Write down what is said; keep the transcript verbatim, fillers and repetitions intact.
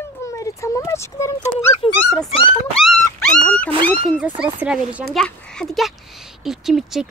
Bunları tamam aşklarım, tamam, hepinize sıra sıra, tamam. Tamam tamam, hepinize sıra sıra vereceğim. Gel hadi gel. İlk kim içecek?